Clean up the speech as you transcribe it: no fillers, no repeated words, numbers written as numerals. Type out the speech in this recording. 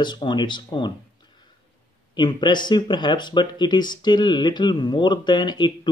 On its own. Impressive perhaps, but it is still little more than a